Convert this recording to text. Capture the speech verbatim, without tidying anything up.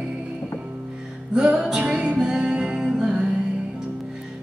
The tree may light.